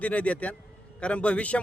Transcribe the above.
देत्या, कारण भविष्य.